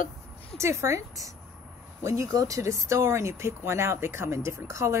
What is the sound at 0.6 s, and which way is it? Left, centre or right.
Speech, right.